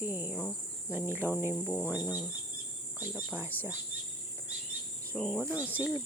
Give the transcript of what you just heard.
Oh, nanilaw na yung bunga ng kalabasa. So, walang silbi.